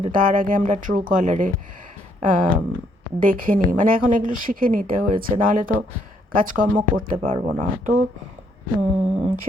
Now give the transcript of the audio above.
তার আগে আমরা ট্রু কলারে দেখে নিই, মানে এখন এগুলো শিখে নিতে হয়েছে, নাহলে তো কাজকর্ম করতে পারবো না। তো।